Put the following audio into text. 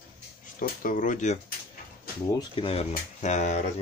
Что-то вроде блузки, наверное.